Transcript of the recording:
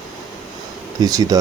తీసి.